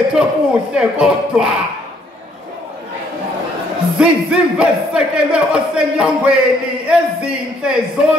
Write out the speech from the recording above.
Okuhle kodwa zizimvo ezisekelwe osenyongweni ezinhle.